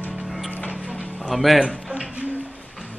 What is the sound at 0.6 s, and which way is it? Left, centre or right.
Music, left.